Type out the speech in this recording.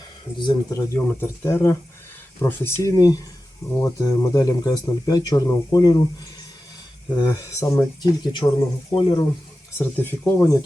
Дозиметр радіометр Terra професійний. От, модель МКС 05 чорного кольору. Саме тільки чорного кольору, сертифіковані.